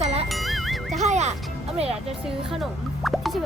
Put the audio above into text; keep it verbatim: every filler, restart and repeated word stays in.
แต่ละ จะให้อ่ะออมเล็ตอะจะซื้อขนมที่